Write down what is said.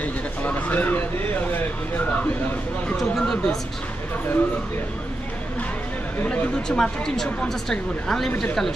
এই যেটা কালার আছে, এটাও কিন্তু বেস্ট। এগুলো কিন্তু হচ্ছে মাত্র 350 টাকা করে, আনলিমিটেড কালেকশন।